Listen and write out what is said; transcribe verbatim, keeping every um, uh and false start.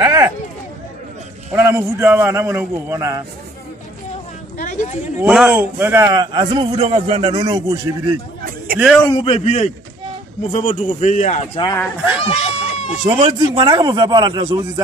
Eh. O na le mofuta wa bana mona o ko bonang. O ka ha se mofuta o ka buang ntate o ne o ko shebileng. Le eo mo pepileng. Mo fe botho go fe ya tja. Tshobotsi ngwana ka mo fepa o latela tshobotsi tsa.